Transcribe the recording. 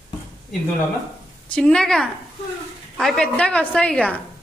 ఇందులో చిన్నగా అవి పెద్దగా వస్తాయి ఇక.